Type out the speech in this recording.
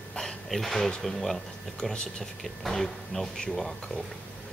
Alefields going well. They've got a certificate, but no QR code.